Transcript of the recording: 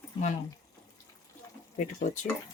మనం పెట్టుకోవచ్చు.